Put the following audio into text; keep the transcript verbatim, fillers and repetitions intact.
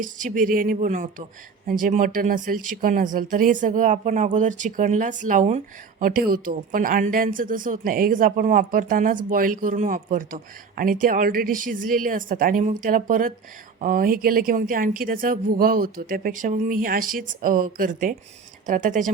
ची बिर्याणी बनवतो, म्हणजे मटण असेल, चिकन असेल, तर हे सगळं आपण अगोदर चिकनलाच लावून ठेवतो. पण अंड्यांचं तसं होत नाही. एग्ज आपण वापरतानाच बॉईल करून वापरतो आणि ते ऑलरेडी शिजलेले असतात आणि मग त्याला परत हे केलं की मग ते आणखी त्याचा भुगा होतो. त्यापेक्षा मग मी ही अशीच करते. तर आता त्याच्या.